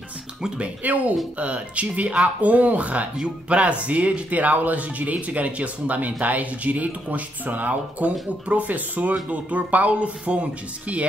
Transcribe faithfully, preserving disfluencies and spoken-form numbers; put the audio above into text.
Muito bem, eu uh, tive a honra e o prazer de ter aulas de Direitos e Garantias Fundamentais, de Direito Constitucional, com o professor doutor Paulo Fontes, que é